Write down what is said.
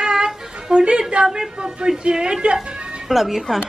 ¿Dónde está mi papacita? La vieja.